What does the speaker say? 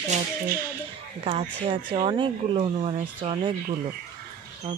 আছে, গাছে আছে, অনেকগুলো হনুমান এসছে, অনেকগুলো।